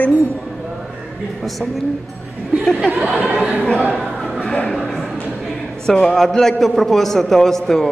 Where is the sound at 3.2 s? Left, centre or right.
Right.